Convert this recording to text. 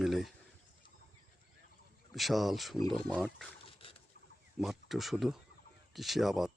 মিলে বিশাল সুন্দর মাঠ। মাঠটা শুধু কৃষি আবাদ।